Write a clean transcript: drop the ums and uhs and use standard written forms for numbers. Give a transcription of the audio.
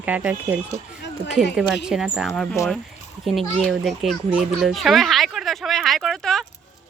একা একা খেলছে, তো খেলতে পারছে না, তো আমার বর এখানে গিয়ে ওদেরকে ঘুরিয়ে দিল। সবাই হাই করে দাও, সবাই হাই করো তো।